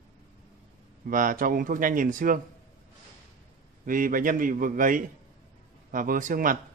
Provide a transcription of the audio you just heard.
Và cho uống thuốc nhanh nghiền xương. Vì bệnh nhân bị vực gáy và vỡ xương mặt.